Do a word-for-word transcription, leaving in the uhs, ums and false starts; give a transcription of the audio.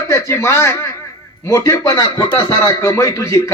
त्याची माय, मोठेपणा खोटा सारा, कमाई तुझी.